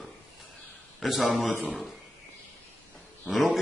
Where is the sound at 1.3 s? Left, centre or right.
Centre.